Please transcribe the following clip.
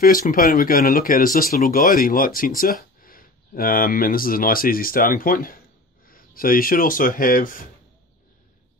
First component we're going to look at is this little guy, the light sensor, and this is a nice easy starting point. So you should also have